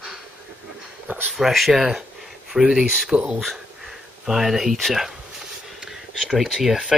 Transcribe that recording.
That's fresh air through these scuttles via the heater straight to your